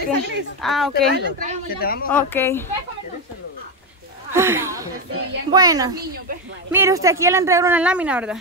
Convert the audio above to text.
Ah, ok. Ok. Bueno, mire usted, aquí ya le entregaron una lámina, ¿verdad?